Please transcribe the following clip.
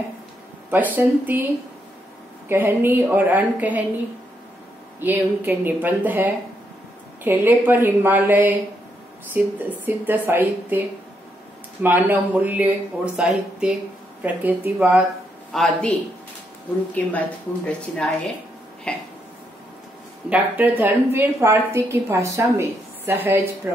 पसंती, कहनी और अनकहनी ये उनके निबंध है। ठेले पर हिमालय, सिद्ध साहित्य, मानव मूल्य और साहित्य, प्रकृतिवाद आदि उनके महत्वपूर्ण रचनाएं हैं। डॉक्टर धर्मवीर भारती की भाषा में सहज,